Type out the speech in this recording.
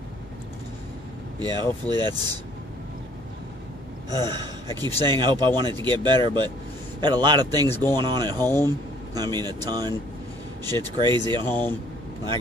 Yeah, hopefully that's... I keep saying I hope I want it to get better, but I had a lot of things going on at home. I mean, a ton. Shit's crazy at home. I